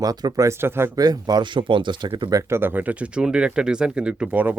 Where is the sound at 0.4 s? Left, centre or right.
Right.